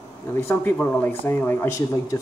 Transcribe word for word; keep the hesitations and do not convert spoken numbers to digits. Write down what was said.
And, like some people are like saying like I should like just.